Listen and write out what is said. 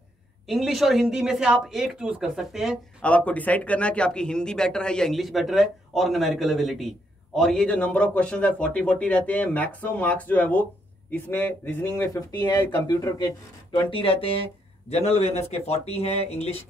English और हिंदी में से आप एक चूज कर सकते हैं। अब आपको डिसाइड करना है कि आपकी हिंदी बेटर है या इंग्लिश बेटर है, और न्यूमेरिकल एबिलिटी। और ये जो number of question है 40-40 रहते हैं। मैक्सिमम मार्क्स जो है वो इसमें रीजनिंग में 50 है, कंप्यूटर के 20 रहते हैं, जनरल अवेयरनेस के 40 हैं, इंग्लिश।